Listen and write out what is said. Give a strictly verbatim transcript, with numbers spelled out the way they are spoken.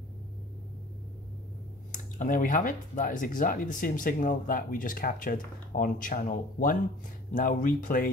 And there we have it. That is exactly the same signal that we just captured on channel one. Now replay.